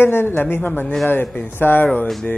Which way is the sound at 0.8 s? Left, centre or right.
Centre.